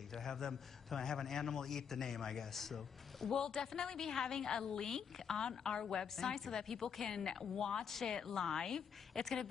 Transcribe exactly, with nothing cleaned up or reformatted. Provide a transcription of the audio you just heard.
To have them to have an animal eat the name, I guess. So we'll definitely be having a link on our website so that people can watch it live. It's going to